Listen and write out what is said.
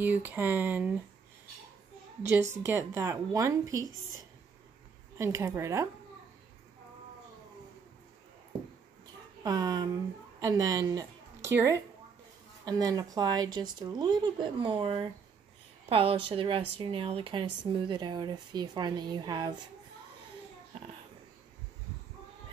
You can just get that one piece and cover it up. And then cure it, and then apply just a little bit more polish to the rest of your nail to kind of smooth it out if you find that you have